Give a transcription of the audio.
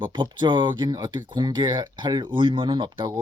뭐 법적인 어떻게 공개할 의무는 없다고.